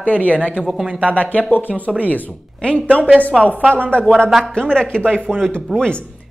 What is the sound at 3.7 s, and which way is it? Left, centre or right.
Speech, left.